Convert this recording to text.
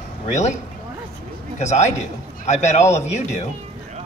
Really? Because I do. I bet all of you do.